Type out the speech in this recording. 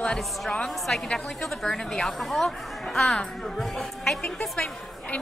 Is strong, so I can definitely feel the burn of the alcohol. I think this might, in